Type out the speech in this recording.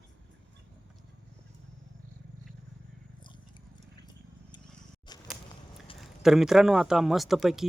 तर मित्रांनो, आता मस्तपैकी.